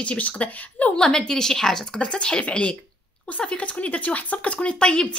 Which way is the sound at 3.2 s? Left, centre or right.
Left.